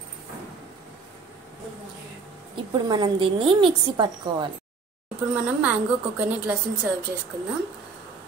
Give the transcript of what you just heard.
ఇప్పుడు మనం దీన్ని మిక్సీ పట్టుకోవాలి. ఇప్పుడు మనం మ్యాంగో కోకోనట్ లస్సీని సర్వ్ చేసుకుందాం.